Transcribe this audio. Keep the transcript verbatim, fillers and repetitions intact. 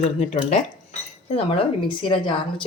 തീർന്നിട്ടുണ്ട്. ഇത് നമ്മൾ ഒരു മിക്സിയുടെ ജാറിൽ.